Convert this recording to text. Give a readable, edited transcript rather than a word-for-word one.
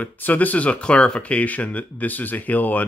So this is a clarification that this is a hill.